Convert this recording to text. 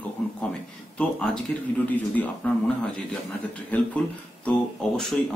কখনো কমে। তো আজকের ভিডিওটি যদি আপনার মনে হয় যে এটি আপনার ক্ষেত্রে হেল্পফুল, তো অবশ্যই।